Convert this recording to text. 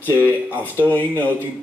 Και αυτό είναι ότι.